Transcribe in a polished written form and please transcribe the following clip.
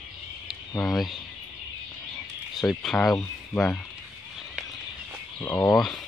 បាទនេះស្រីផើមបាទល្អ។